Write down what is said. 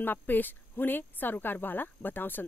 पेश हुने सरोकारवाला बताउँछन्।